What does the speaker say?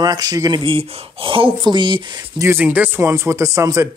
I'm actually going to be hopefully using this ones with the Sunset.